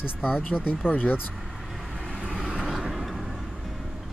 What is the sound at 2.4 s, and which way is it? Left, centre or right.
Vehicle, centre.